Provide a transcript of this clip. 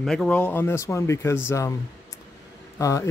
Megaroll on this one because